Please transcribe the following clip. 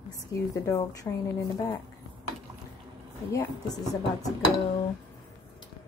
Excuse the dog training in the back. But yeah, this is about to go.